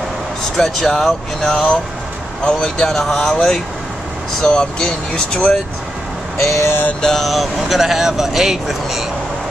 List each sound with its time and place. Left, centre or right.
0.6 s speech: centre
1.5 s speech: left
2.4 s speech: centre
6.4 s vehicle: left
7.0 s speech: centre
7.2 s speech: centre